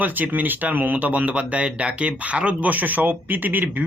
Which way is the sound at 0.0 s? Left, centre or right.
Right.